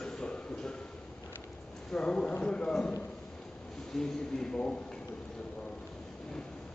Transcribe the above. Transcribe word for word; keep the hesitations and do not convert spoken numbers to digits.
Sure. So how, how would uh, G C be involved with the?